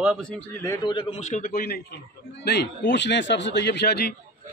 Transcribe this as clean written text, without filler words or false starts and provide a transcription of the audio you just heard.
वसीम से जी लेट हो जाएगा, मुश्किल तो कोई नहीं। नहीं पूछ लें सबसे तैयब शाह जी।